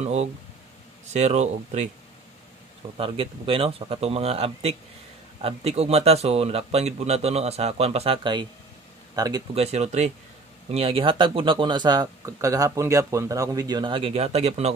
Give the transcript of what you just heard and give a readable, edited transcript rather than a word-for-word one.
Og 0 og 3. So target po kayo, no. So katong mga abtik og mata, so nadakpan gid po nato, no, sa kuan pasakay. Target po guys 03. Unya gihatag pud nako na sa kagahapon gyapon, tanaw akong video na agi gihatag gyapon nako.